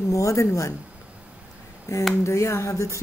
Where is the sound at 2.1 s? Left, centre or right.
Left.